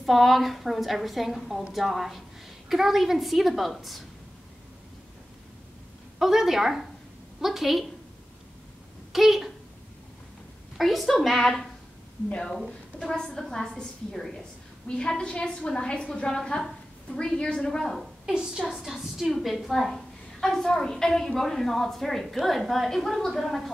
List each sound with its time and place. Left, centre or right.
0.0 s a woman's voice: centre
6.1 s a woman's voice: centre
9.1 s a woman's voice: centre
10.8 s a woman's voice: centre
18.2 s a woman's voice: centre